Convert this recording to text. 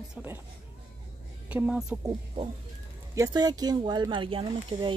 Vamos a ver qué más ocupo. Ya estoy aquí en Walmart, ya no me quedé ahí.